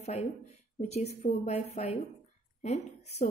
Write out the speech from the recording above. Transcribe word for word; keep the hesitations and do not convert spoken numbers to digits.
five, which is four by five, and so.